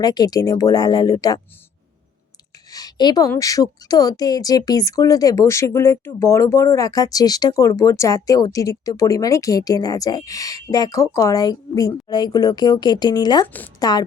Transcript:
কেটে নেব লাল আলুটা। এবং শুক্তোতে যে পিসগুলো দেবো সেগুলো একটু বড় বড় রাখার চেষ্টা করব, যাতে অতিরিক্ত পরিমাণে ঘেঁটে না যায়। দেখো কড়াইগুলোকেও কেটে নিলাম। তার।